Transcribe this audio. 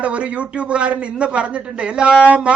ഒരു യൂട്യൂബുകാരൻ ഇന്ന് പറഞ്ഞിട്ടുണ്ട്, എല്ലാ